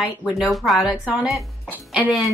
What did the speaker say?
With no products on it. And then